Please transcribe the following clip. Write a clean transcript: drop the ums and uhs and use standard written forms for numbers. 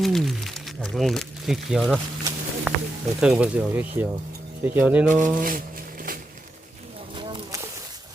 ออกเรื่องเขียวๆเนาะ เทิงเพิ่นสิออกเขียวๆเขียวๆนี่เนาะ